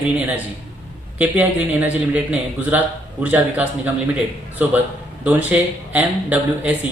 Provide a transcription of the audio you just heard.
Green energy. KPI green energy लिमिटेडने Gujarat ऊर्जा विकास निगम limited सोबत 200 MWAC.